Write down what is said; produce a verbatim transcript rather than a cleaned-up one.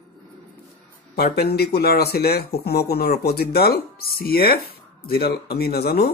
Perpendicular আছিলে সূক্ষ্ম কোণৰ অপজিটডাল চি এফ, যিডাল আমি নাজানো।